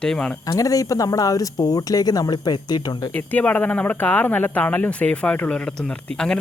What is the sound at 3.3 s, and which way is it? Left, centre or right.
Speech, left.